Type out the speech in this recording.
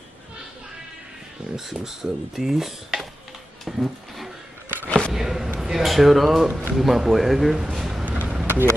Let me see what's up with these. Chilled up with my boy Edgar. Yeah.